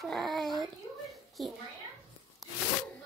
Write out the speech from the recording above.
Right here.